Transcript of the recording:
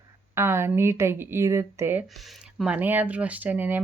ನೀಟಾಗಿ ಇರುತ್ತೆ. ಮನೆ ಆದರೂ ಅಷ್ಟೇನೆ.